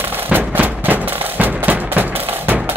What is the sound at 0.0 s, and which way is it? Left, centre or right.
Music, right.